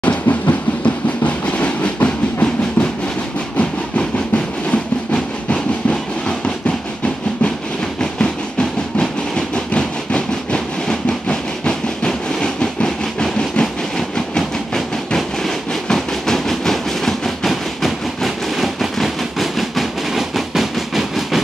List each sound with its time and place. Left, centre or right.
0.0 s train: left
4.6 s train: left
8.0 s train: centre